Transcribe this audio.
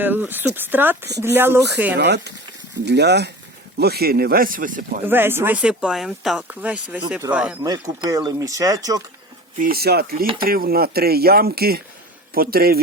Субстрат для лохини. Субстрат для лохини. Весь висипаємо. Весь висипаємо, так, весь Субстрат. висипаємо. Ми купили мішечок 50 літрів на три ямки по 3.